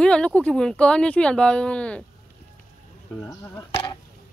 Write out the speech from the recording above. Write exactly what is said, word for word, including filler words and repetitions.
Wi na ku ki bun ko ni chu yan ba.